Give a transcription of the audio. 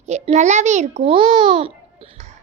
நல்லாவே இருக்கும்.